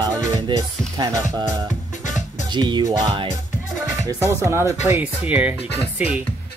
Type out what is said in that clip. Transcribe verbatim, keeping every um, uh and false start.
While you're in this kind of uh, G U I. There's also another place here you can see.